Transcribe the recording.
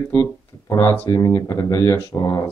Тут по рації мені передає, що